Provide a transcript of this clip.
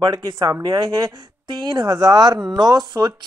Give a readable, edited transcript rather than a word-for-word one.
बढ़ के सामने आए हैं। 3,900।